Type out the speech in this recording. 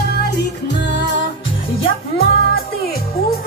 Вікна, як мати.